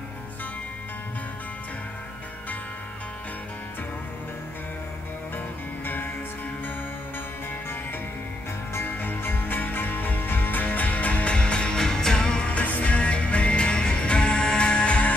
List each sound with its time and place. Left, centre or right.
8.7 s music: left